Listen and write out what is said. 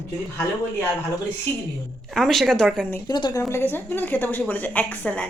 যদি ভালো বলি আর ভালো করে শিখবিও না। আমার শেখার দরকার নেই। বিনোদ, তোর কেমন লেগেছে? বিনোদ খেতে বসে বলেছে এক্সেলেন্ট।